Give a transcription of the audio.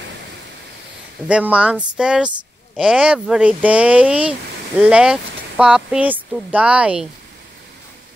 The monsters every day left puppies to die.